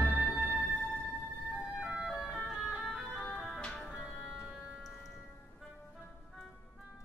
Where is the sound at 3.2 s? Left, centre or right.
Left.